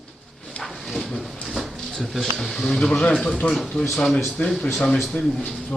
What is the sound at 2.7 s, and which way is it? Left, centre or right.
Speech, centre.